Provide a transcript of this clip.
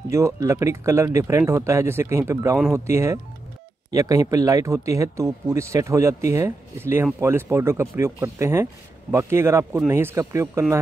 जो लकड़ी का कलर डिफरेंट होता है, जैसे कहीं पे ब्राउन होती है या कहीं पे लाइट होती है, तो वो पूरी सेट हो जाती है, इसलिए हम पॉलिश पाउडर का प्रयोग करते हैं। बाकी अगर आपको नहीं इसका प्रयोग करना।